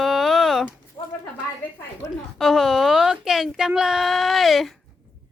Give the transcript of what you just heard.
ว่ามันสบายไปใส่บนเนาะ โอ้โห เก่งจังเลย